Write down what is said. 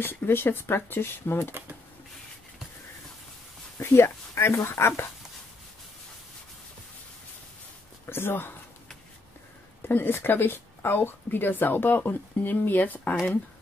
Ich wische jetzt praktisch, Moment, hier einfach ab. So. Dann ist, glaube ich, auch wieder sauber und nehme jetzt ein.